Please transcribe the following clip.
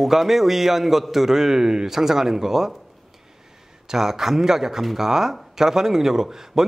교감에 의한 것들을 상상하는 것. 자, 감각이야, 감각. 결합하는 능력으로.